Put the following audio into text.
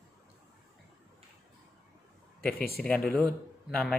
Definisikan dulu nama.